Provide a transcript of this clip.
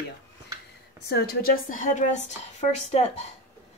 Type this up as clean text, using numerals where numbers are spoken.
So to adjust the headrest, first step,